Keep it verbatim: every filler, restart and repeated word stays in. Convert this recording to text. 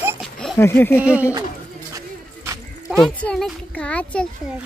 Friends, எனக்கு காய்ச்சல்.